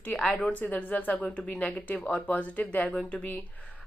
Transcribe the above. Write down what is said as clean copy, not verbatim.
I don't see the results are going to be negative or positive. They are going to be